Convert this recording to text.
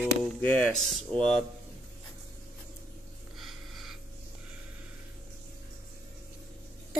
Guess what?